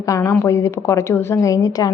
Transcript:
കാണാൻ പോയത്. ഇപ്പോൾ കുറച്ച് ദിവസം കഴിഞ്ഞിട്ടാണ്.